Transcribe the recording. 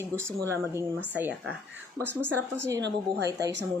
Gusto mo lang maging masaya ka. Mas masarap kasi yung nabubuhay tayo sa mundo.